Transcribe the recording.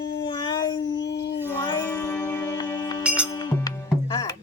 ஆ.